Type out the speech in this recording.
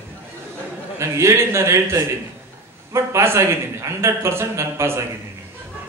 ನಂಗೆ ಹೇಳಿದ್ದು ನಾನು ಹೇಳ್ತಾ ಇದ್ದೀನಿ, ಬಟ್ ಪಾಸ್ ಆಗಿದ್ದೀನಿ, 100% ನಾನು ಪಾಸ್ ಆಗಿದ್ದೀನಿ.